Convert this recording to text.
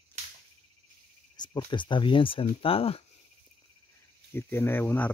Es porque está bien sentada y tiene una